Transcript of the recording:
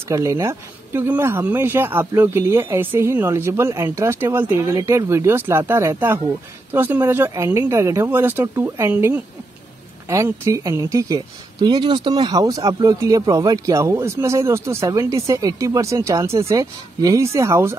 कर लेना, क्योंकि मैं हमेशा आप लोगों के लिए ऐसे ही knowledgeable and trustable related videos लाता रहता हूँ। तो दोस्तों मेरा जो एंडिंग टारगेट है वो दोस्तों 2 ending and 3 ending, ठीक है। तो ये जो दोस्तों मैं हाउस आप लोगों के लिए प्रोवाइड किया हूँ, इसमें से दोस्तों 70 से 80% चांसेस है यही से हाउस।